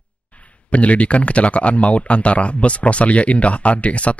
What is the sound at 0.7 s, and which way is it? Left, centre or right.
Speech, left.